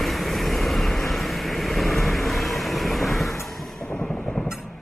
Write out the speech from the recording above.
(no speech)